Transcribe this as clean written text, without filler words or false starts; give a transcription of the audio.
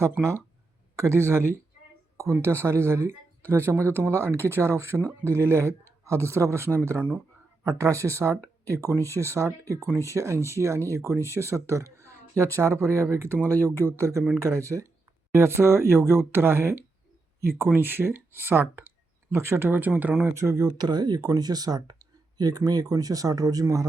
स्थापना कधी झाली, कोणत्या साली झाली? तर याच्यामध्ये तुम्हाला आणखी चार ऑप्शन दिलेले आहेत. हा दुसरा प्रश्न आहे मित्रांनो. 1860, 1960, 1980 आणि 1970 या चार पर्यायापैकी तुम्हाला योग्य उत्तर कमेंट करायचं आहे. याचं योग्य उत्तर आहे 1960. लक्षात ठेवायचं मित्रांनो, याचं योग्य उत्तर आहे 1960. 1 मे 1960 रोजी महाराष्ट्र.